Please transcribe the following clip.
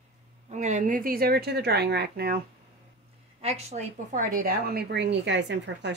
I'm going to move these over to the drying rack now. Actually, before I do that, let me bring you guys in for a closer.